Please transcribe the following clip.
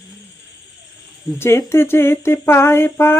যেতে যেতে পায়ে।